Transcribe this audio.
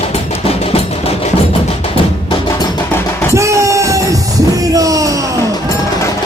Jai Shriram.